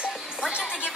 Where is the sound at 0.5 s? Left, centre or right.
Right.